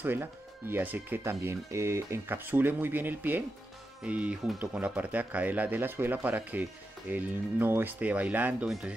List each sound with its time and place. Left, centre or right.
0.0 s speech: right
2.2 s speech: right